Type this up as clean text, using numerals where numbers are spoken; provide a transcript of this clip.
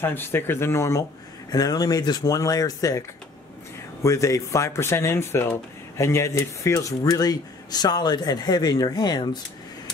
Times thicker than normal, and I only made this one layer thick with a 5% infill, and yet it feels really solid and heavy in your hands.